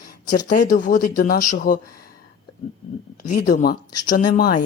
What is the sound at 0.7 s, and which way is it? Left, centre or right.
Speech, left.